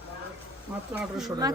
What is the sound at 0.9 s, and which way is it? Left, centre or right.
Speech, centre.